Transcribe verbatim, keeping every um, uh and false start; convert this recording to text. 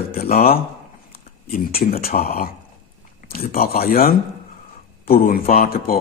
Telh a, in thin a tha a. Hei bakah hian purun var te pawh.